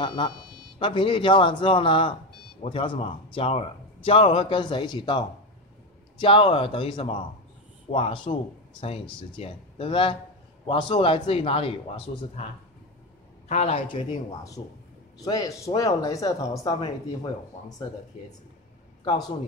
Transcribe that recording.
那频率调完之后呢，我调什么？焦耳，焦耳会跟谁一起动？焦耳等于什么？瓦数乘以时间，对不对？瓦数来自于哪里？瓦数是它，它来决定瓦数。所以所有雷射头上面一定会有黄色的贴纸，告诉你。